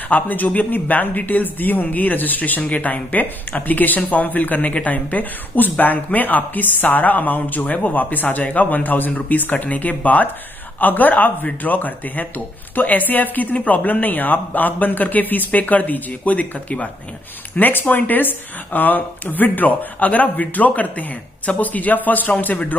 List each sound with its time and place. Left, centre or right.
0.1 s speech: left